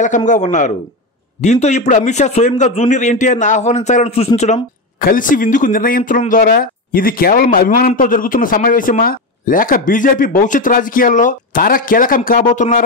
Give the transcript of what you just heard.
కీలకంగా ఉన్నారు. దీంతో ఇప్పుడు అమిత్ షా స్వయంగా జూనియర్ ఎన్టీఆర్ను ఆహ్వానించాలని సూచించడం, కలిసి విందుకు నిర్ణయించడం ద్వారా ఇది కేవలం అభిమానంతో జరుగుతున్న సమావేశమా లేక బీజేపీ భవిష్యత్ రాజకీయాల్లో తారక్ కీలకం కాబోతున్నారా?